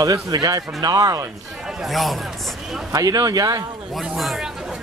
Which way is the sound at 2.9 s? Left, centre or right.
Right.